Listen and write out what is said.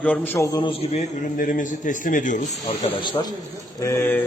Görmüş olduğunuz gibi ürünlerimizi teslim ediyoruz arkadaşlar.